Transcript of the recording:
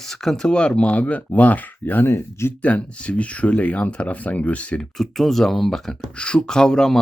Sıkıntı var mı abi? Var. Yani cidden Switch şöyle yan taraftan göstereyim. Tuttuğun zaman bakın şu kavrama.